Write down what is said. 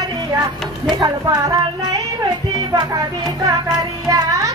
लिखल पढ़ल नहीं होती बकबी टकरिया।